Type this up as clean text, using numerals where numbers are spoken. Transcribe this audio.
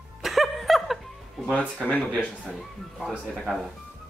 Обърнат си към мен, но гледаш настрани. Тоест е така да.